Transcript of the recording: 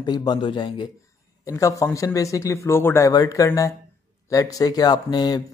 पे ही बंद हो जाएंगे। इनका function basically flow को डाइवर्ट करना है। Let's say कि आपने